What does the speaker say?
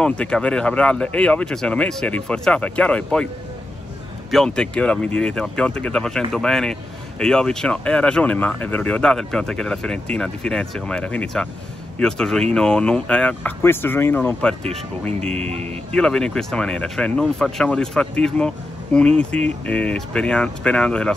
Piątek, avere Cabral e Jovic secondo me si è rinforzata. È chiaro che poi Piątek, ora mi direte, ma Piątek sta facendo bene e Jovic no, e ha ragione, ma ve lo ricordate il Piątek della Fiorentina di Firenze com'era? Quindi sa, io sto giochino a questo giochino non partecipo, quindi io la vedo in questa maniera, cioè non facciamo disfattismo, uniti e sperando che la